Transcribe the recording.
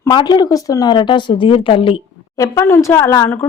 మాట్లాడుకొస్తున్నారట సుధీర్ తల్లి. ఎప్పటి నుంచో అలా.